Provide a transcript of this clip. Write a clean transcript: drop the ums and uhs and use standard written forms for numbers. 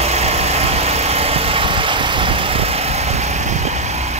(no speech)